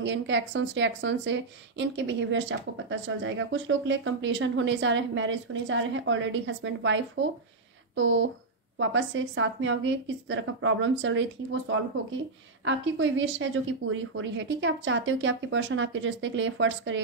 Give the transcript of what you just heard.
इनके actions reaction से, इनके बिहेवियर से आपको पता चल जाएगा। कुछ लोग के लिए कंप्लीशन होने जा रहे हैं, मैरिज होने जा रहे हैं, already husband wife हो तो वापस से साथ में आओगे, किस तरह का प्रॉब्लम चल रही थी वो सॉल्व होगी। आपकी कोई विश है जो कि पूरी हो रही है, ठीक है। आप चाहते हो कि आपके पर्सन आपके रिश्ते के लिए एफर्ट्स करे।